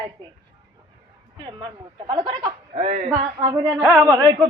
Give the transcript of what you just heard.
ভালো করে কও। হ্যাঁ, আবার এই।